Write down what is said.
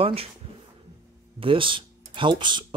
Bunch. This helps.